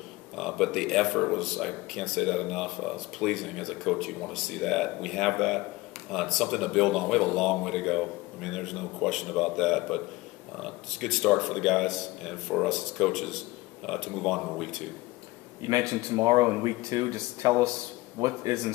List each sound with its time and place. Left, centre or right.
0.4 s speech: centre
15.9 s speech: right